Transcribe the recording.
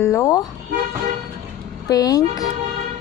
Yellow, pink.